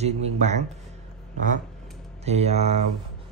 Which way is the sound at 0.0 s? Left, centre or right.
Centre.